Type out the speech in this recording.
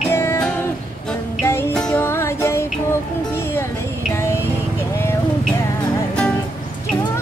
Gian, đừng đây cho giây phút chia ly này kéo dài. Trước.